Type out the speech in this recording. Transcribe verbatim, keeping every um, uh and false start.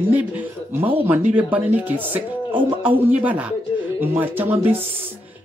Ne maa o maa n'i bɛ banani kɛ, aw aw ɲɛ b'a la, maa caman bɛ.